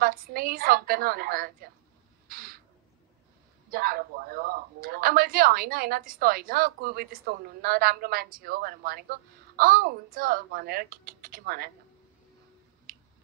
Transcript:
बाँच्नै सक्दैन भनेर भनेको थियो। जाडो भयो। अनि मैले चाहिँ होइन होइन, त्यस्तो होइन, कोही त्यस्तो हुनुहुन्न, राम्रो मान्छे हो भनेर भनेको। अँ हुन्छ भनेर के के के के भनेको थियो।